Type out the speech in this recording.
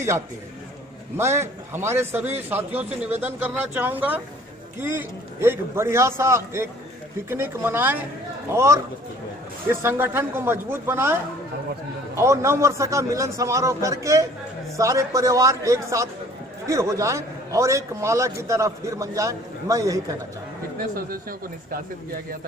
जाती है। मैं हमारे सभी साथियों से निवेदन करना चाहूंगा कि एक बढ़िया सा एक पिकनिक मनाएं और इस संगठन को मजबूत बनाएं और नव वर्ष का मिलन समारोह करके सारे परिवार एक साथ फिर हो जाएं और एक माला की तरह फिर बन जाए। मैं यही कहना चाहूंगा। कितने सदस्यों को निष्कासित किया गया था?